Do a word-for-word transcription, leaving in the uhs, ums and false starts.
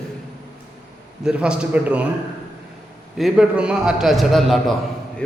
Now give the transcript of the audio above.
ഇതൊരു first bedroom. ഈ bedroom attached അല്ല കേട്ടോ. ഈ.